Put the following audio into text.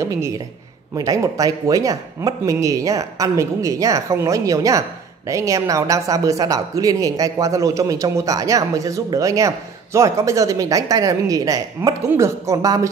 Mình nghỉ này, mình đánh một tay cuối nha, mất mình nghỉ nhá, ăn mình cũng nghỉ nhá, không nói nhiều nhá. Đấy, anh em nào đang xa bờ xa đảo cứ liên hệ ngay qua Zalo cho mình trong mô tả nhá, mình sẽ giúp đỡ anh em. Rồi, còn bây giờ thì mình đánh tay này mình nghỉ này, mất cũng được, còn 30.